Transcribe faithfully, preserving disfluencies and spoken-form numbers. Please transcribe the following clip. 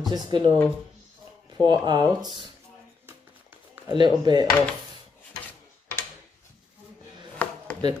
I'm just gonna pour out a little bit of the